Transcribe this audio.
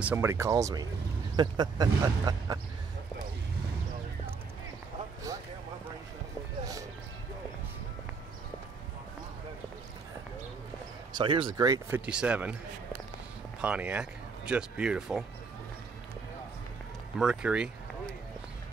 Somebody calls me. So here's a great 57 Pontiac, just beautiful. Mercury.